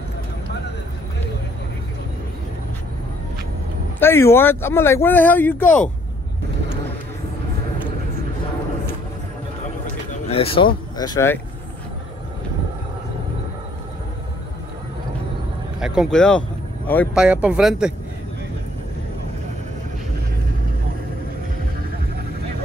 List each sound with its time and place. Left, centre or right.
4.0 s speech: centre
10.3 s speech: left
15.8 s speech: centre